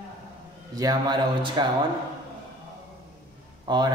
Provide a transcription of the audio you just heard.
यह हमारा हो चुका है ऑन। और।